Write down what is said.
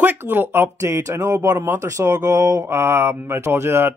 Quick little update. I know about a month or so ago, I told you that